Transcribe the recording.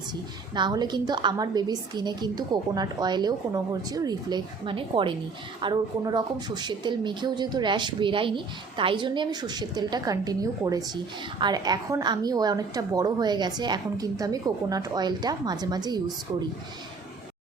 না হলে কিন্তু আমার বেবির স্কিনে কিন্তু কোকোনাট অয়েলেও কোনো কিছু রিফ্লেক্ট মানে করেনি। আর ওর কোনো রকম সর্ষের তেল মেখেও যেহেতু র্যাশ বেরায়নি, তাই জন্যে আমি সর্ষের তেলটা কন্টিনিউ করেছি। আর এখন আমি ও অনেকটা বড় হয়ে গেছে, এখন কিন্তু আমি কোকোনাট অয়েলটা মাঝে মাঝে ইউজ করি।